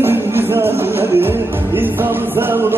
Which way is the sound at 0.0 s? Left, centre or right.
Right.